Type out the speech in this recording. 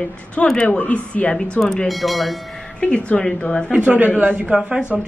200 what EC, I be $200. I think it's $200. It's $200. You can find something.